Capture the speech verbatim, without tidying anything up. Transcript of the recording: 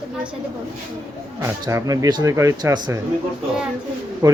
বিয়ের সাথে বসবো। আচ্ছা, আপনার বিয়ে শাদী করার ইচ্ছা আছে? হ্যাঁ, আছে।